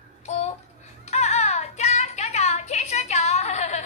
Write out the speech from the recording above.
522加9979。